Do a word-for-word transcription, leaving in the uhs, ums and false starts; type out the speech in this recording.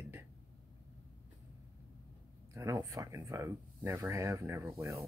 I don't fucking vote. Never have, never will.